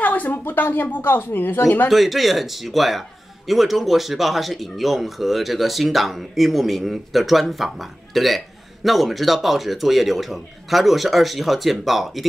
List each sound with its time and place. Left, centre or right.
0.0 s a woman's voice: left
1.9 s speech: centre